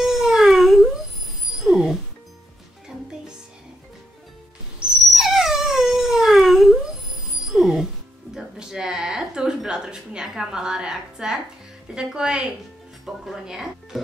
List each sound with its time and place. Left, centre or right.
0.0 s a sound: centre
1.6 s music: centre
4.8 s dog: centre
7.5 s music: centre
8.4 s a sound: centre
11.9 s speech: centre